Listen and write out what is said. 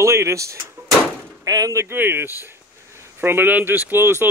Latest and the greatest from an undisclosed.